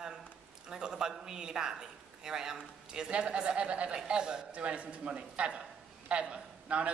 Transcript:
And I got the bug really badly. Here I am, 2 years later. Never, ever, ever, ever, ever do anything for money. Ever. Ever. Now, I know.